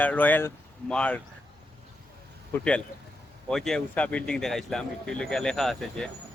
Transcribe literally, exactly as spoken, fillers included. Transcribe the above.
Royal mark hotel, ওই যে উষা building দেখাইছিলাম, একটু লেখা আছে যে।